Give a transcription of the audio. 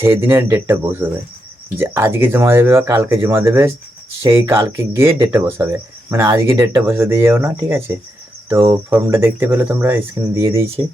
সেই দিনের ডেটটা বসাবে, যে আজকে জমা দেবে বা কালকে জমা দেবে, সেই কালকে গিয়ে ডেটটা বসাবে, মানে আজকে ডেটটা বসাতে যেও না, ঠিক আছে? তো ফর্মটা দেখতে পেলে তোমরা, স্ক্রিনে দিয়ে দিয়েছি।